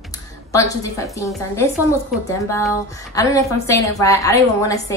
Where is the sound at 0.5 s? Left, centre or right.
Centre.